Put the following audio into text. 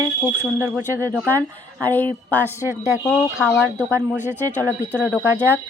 খুব সুন্দর বসেছে দোকান। আর এই পাশে দেখো খাওয়ার দোকান বসেছে, চলো ভিতরে ঢোকা যাক।